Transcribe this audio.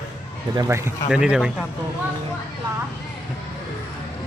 เดี๋ยวเดินไปเดินนี่เดี๋ยวไป เหรอ